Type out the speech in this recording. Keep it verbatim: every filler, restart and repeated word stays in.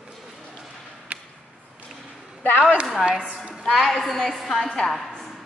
That was nice. That is a nice contact.